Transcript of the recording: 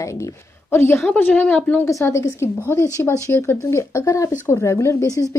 आएगी। और यहाँ पर जो है मैं आप लोगों के साथ एक इसकी बहुत ही अच्छी बात शेयर करती हूँ कि अगर आप इसको रेगुलर बेसिस पे